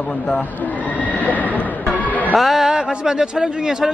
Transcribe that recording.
본다. 아, 가시면 안 돼요. 촬영 중이에요. 촬영.